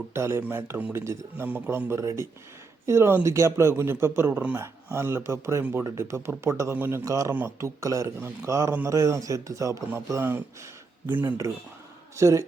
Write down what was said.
விட்டாலே மேட்ரு முடிஞ்சுது. நம்ம குழம்பு ரெடி. இதில் வந்து கேப்பில் கொஞ்சம் பெப்பர் விட்றோமே, அதில் பெப்பரையும் போட்டுட்டு, பெப்பர் போட்டால் தான் கொஞ்சம் காரமாக தூக்கலாக இருக்கும். நான் காரம் நிறைய தான் சேர்த்து சாப்பிடணும், அப்போ தான் கின்னுன்னு இருக்கும். சரி.